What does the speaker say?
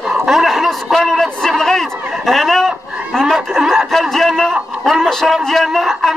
ونحن سكان ولاد السي بلغيث هنا المأكل ديالنا والمشرب ديالنا.